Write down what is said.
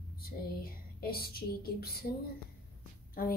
So SG Gibson. I mean.